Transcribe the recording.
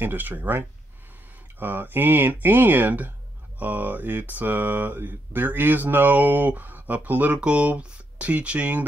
Industry, right? It's there is no political teaching.